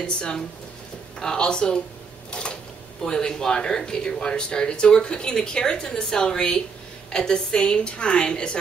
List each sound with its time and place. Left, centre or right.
0.0 s speech: centre
2.3 s a sound: left
3.0 s speech: centre